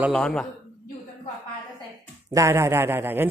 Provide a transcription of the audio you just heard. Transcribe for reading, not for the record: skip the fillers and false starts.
ร้อนๆว่ะ อยู่จนกว่าปลาจะเสร็จ ได้ได้ได้ได้ได้งั้น